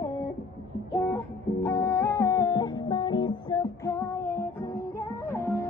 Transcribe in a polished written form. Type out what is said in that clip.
Yeah, 머릿속 하얘지려.